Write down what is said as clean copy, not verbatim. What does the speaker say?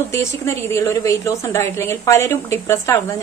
ഉദ്ദേശിക്കുന്ന രീതിയിലുള്ള ഒരു വെയിറ്റ് ലോസ് ഉണ്ടായിട്ടില്ലെങ്കിൽ പലരും ഡിപ്രസ്ഡ് ആവുന്നത്.